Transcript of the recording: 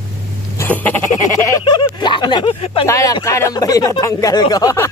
Kanan ba yung natanggal ko?